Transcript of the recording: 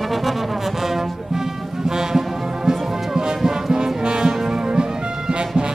(no speech)